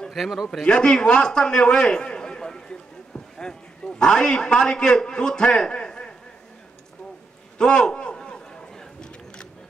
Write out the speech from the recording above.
यदि वास्तव में वे भाई बाली के दूत हैं तो।